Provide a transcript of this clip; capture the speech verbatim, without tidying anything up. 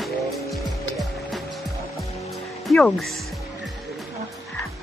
Yogs.